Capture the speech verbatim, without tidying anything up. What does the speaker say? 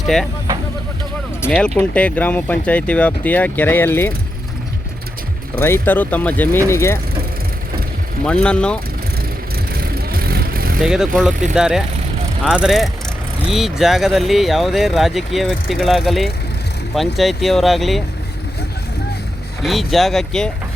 ಮೇಲ್ಕುಂಟೆ ಗ್ರಾಮ ಪಂಚಾಯಿತಿ ವ್ಯಾಪ್ತಿಯ ಕೆರೆಯಲ್ಲಿ ರೈತರು ತಮ್ಮ ಜಮೀನಿಗೆ ಮಣ್ಣನ್ನು ತೆಗೆದುಕೊಳ್ಳುತ್ತಿದ್ದಾರೆ. ಆದರೆ ಈ ಜಾಗದಲ್ಲಿ ಯಾವುದೇ ರಾಜಕೀಯ ವ್ಯಕ್ತಿಗಳಾಗಲಿ, ಪಂಚಾಯಿತಿಯವರಾಗಲಿ ಈ ಜಾಗಕ್ಕೆ.